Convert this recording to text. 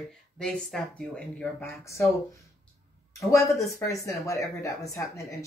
They stabbed you in your back. So whoever this person and whatever that was happening in